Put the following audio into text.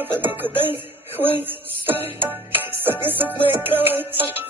Куда хватит, стой, сотни сук в моей кровати.